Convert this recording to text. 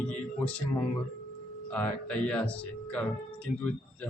পশ্চিমবঙ্গ একটা ইয়ে আসছে, কিন্তু।